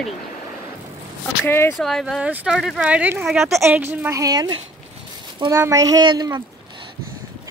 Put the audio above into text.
Okay, so I've started riding. I got the eggs in my hand. Well, not my hand, in my